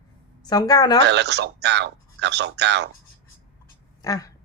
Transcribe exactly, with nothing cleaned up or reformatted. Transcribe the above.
สองเก้าเนาะ เออแล้วก็สองเก้าครับสองเก้า อ่ะ